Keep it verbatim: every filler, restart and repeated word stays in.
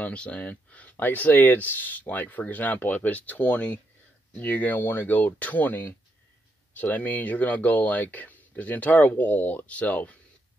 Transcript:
I'm saying? Like, say it's, like, for example, if it's twenty, you're gonna wanna go twenty. So that means you're gonna go, like, 'cause the entire wall itself.